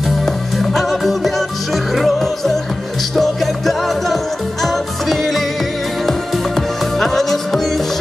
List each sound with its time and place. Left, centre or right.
0.2 s music: centre